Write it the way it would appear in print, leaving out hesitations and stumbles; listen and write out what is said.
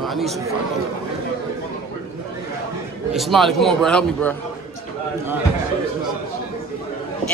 I need some fucking. Hey, Smiley, come on, bro. Help me, bro. All right.